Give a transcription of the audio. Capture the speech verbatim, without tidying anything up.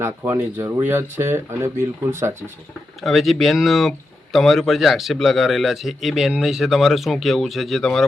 નાખવાની જરૂરિયાત છે અને બિલકુલ સાચી છે. હવે જે બેન તમારી ઉપર જે આક્ષેપ લગાડેલા છે, એ બેન વિશે તમારે શું કહેવું છે, જે તમારા?